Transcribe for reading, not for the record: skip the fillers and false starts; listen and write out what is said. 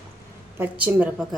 పచ్చిమిరపకాయ.